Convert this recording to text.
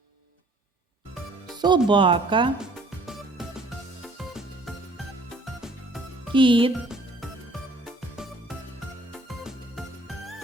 Собака, кіт.